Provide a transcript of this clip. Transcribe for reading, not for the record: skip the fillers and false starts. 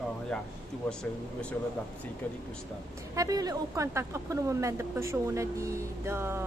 Ja, we zullen dat zeker niet toestaan. Hebben jullie ook contact opgenomen met de personen die de